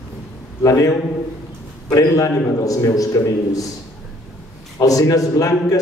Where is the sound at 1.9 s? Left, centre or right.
Left.